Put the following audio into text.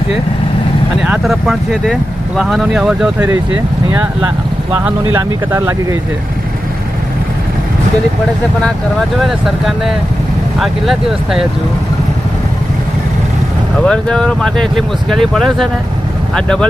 છે અને આ તરફ પણ છે તે વાહનોની અવરજવર થઈ રહી છે. અહીંયા વાહનોની લાંબી કતાર લાગી ગઈ છે. મુશ્કેલી પડે છે, પણ આ કરવા જોઈએ ને સરકારને. આ કેટલા દિવસ થાય હજુ? અવર જવર માટે એટલી મુશ્કેલી પડે છે ને, આ ડબલ.